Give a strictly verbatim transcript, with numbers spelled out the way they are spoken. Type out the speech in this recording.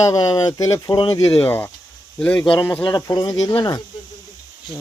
তেলে ফোড়নে দিয়ে দেবে বাবা, দিলে ওই গরম মশলাটা ফোড়নে দিয়ে দিলে না।